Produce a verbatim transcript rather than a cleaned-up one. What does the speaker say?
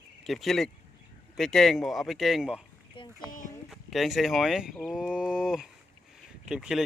เก็บขี้เหล็ก ไปแกงบ่เอาไปแกงบ่ แกงใส่หอยโอ้ เก็บขี้เหล็ก.